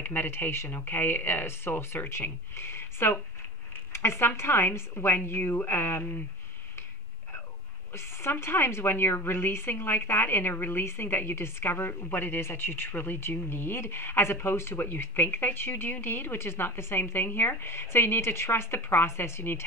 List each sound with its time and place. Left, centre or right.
0.0 s a woman's voice: left
3.7 s a sound: left
4.4 s a woman's voice: left
7.9 s a woman's voice: left